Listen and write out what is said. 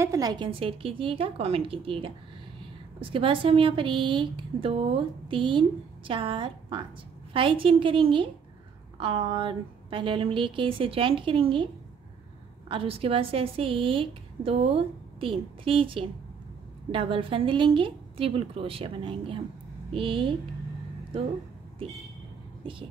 तो like and share कीजिएगा, comment कीजिएगा। उसके बाद से हम यहाँ पर 1 2 3 4 5 5 चेन करेंगे और पहले वाले में लेके इसे ज्वाइंट करेंगे और उसके बाद से ऐसे 1 2 3 3 चेन डबल फंदे लेंगे, ट्रिपल क्रोशिया बनाएंगे हम। 1 2 3। देखिए।